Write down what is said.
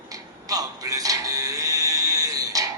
Pablo.